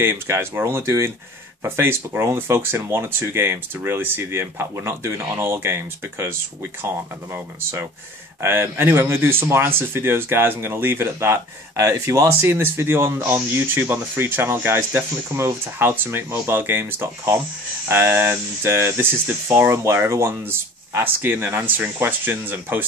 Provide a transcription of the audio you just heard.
Games, guys. We're only doing, for Facebook, we're only focusing on 1 or 2 games to really see the impact. We're not doing it on all games because we can't at the moment. So anyway, I'm going to do some more answers videos, guys. I'm going to leave it at that. If you are seeing this video on YouTube, on the free channel, guys, definitely come over to howtomakemobilegames.com. And this is the forum where everyone's asking and answering questions and posting.